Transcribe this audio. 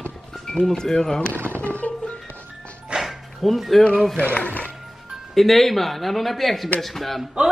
100 euro. 100 euro verder. In de HEMA. Nou, dan heb je echt je best gedaan.